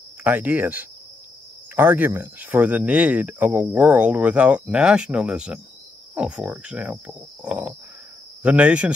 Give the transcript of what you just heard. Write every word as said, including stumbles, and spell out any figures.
Ideas, arguments for the need of a world without nationalism. Well, for example, uh, the nation